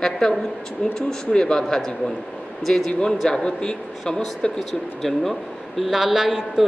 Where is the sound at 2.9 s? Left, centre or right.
Left.